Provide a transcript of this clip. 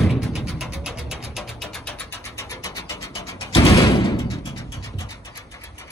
(no speech)